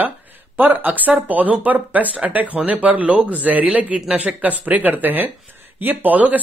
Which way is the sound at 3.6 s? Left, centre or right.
Right.